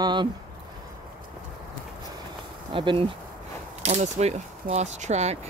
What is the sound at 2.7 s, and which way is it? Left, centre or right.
Speech, centre.